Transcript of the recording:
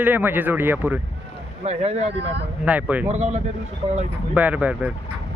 पडले म्हणजे जोडी यापूर्वी? नाही, ह्या आधी नाही पळला. नाही पडली. मोरगावला त्या दिवशी पळला इथे. बर बर बर.